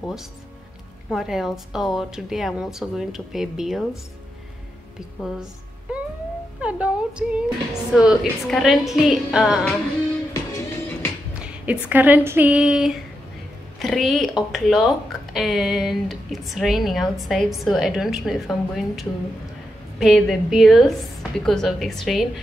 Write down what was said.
Posts. What else? Oh, today I'm also going to pay bills because adulting. So it's currently 3 o'clock and it's raining outside, so I don't know if I'm going to pay the bills because of this rain.